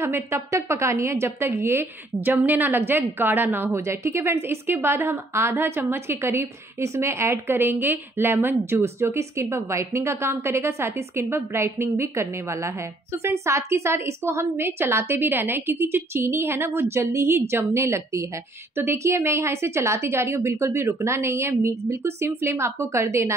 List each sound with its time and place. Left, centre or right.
0.0 s a woman's voice: right
3.7 s a woman's voice: right